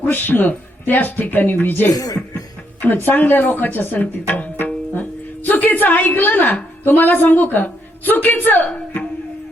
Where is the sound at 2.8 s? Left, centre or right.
Left.